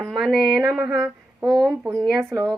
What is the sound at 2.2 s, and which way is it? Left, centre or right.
Speech, right.